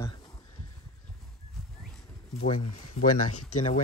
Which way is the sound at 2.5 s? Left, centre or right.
Left.